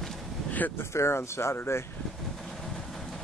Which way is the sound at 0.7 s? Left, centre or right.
Left.